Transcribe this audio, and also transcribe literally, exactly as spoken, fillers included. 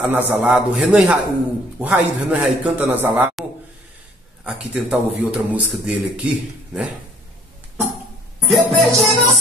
Anasalado, o Renan, o, o Raí, o Renan Raí canta anasalado. Aqui tentar ouvir outra música dele aqui, né? Eu perdi.